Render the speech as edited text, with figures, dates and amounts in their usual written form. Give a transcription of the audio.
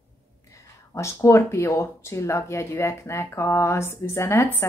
A Skorpió csillagjegyűeknek az üzenet.